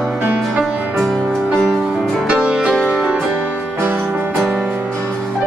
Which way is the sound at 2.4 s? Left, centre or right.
Centre.